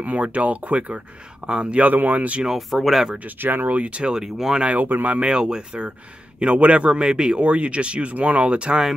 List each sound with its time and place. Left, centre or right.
0.0 s speech: right
1.4 s speech: centre
1.8 s speech: right
2.7 s speech: centre
3.3 s speech: right
3.6 s speech: right
4.2 s speech: centre
4.7 s speech: right
5.2 s speech: right
5.7 s speech: right